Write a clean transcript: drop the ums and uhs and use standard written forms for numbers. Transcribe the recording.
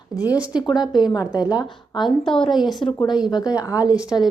GST ಕೂಡ pay ಮಾಡ್ತಾ ಇಲ್ಲ, ಅಂಥವರ ಹೆಸರು ಕೂಡ ಇವಾಗ ಆ ಲಿಸ್ಟಲ್ಲಿ.